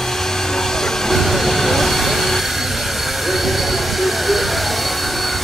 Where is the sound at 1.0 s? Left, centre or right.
Centre.